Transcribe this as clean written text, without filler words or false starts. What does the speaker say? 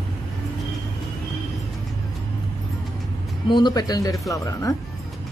3 പെറ്റലിന്റെ ഒരു ഫ്ലവറാണ്.